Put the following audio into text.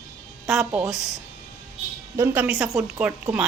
Tapos, doon kami sa food court kumain.